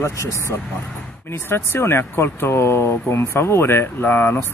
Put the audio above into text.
L'accesso al parco. L'amministrazione ha accolto con favore la nostra